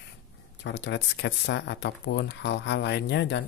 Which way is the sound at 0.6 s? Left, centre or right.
Left.